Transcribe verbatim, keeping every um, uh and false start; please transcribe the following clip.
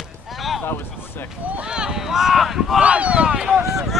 That was sick. Ah, come on, Ryan!